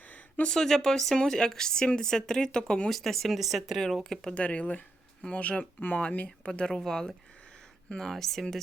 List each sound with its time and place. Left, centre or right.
0.5 s a woman's voice: centre
2.9 s speech: centre
4.4 s a woman's voice: left; by 8.5 s centre